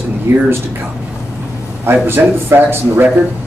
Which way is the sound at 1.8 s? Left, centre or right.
Right.